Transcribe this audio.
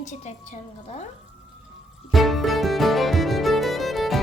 నుంచి తెచ్చాను కదా.